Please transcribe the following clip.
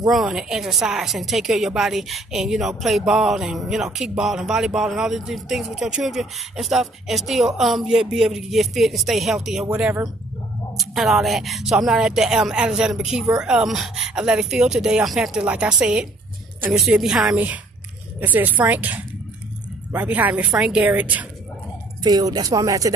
Run and exercise and take care of your body and, you know, play ball and, you know, kick ball and volleyball and all these different things with your children and stuff, and still be able to get fit and stay healthy or whatever and all that. So I'm not at the Alexander McKeever Athletic Field today. I'm at the, like I said, and you see it behind me, it says Frank, right behind me, Frank Garrett Field. That's where I'm at today.